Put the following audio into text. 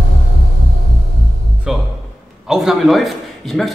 So, Aufnahme läuft. Ich möchte